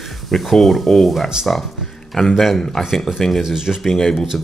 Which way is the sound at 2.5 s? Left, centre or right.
Centre.